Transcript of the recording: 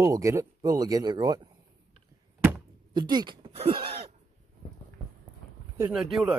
Will get it. Will get it right. The dick. There's no dildo.